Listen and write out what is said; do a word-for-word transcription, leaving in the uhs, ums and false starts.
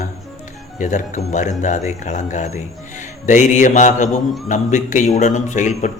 எதற்கும் வருந்தாதே, கலங்காதே. தைரியமாகவும் நம்பிக்கையுடனும் செயல்பட்டு.